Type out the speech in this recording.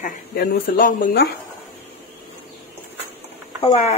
ค่ะ เดี๋ยวหนูสิลองเบิ่งเนาะ เพราะว่า